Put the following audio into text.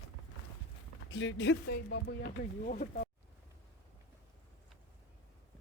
Для дітей баби Яги його там.